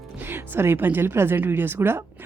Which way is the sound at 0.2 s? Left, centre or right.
Right.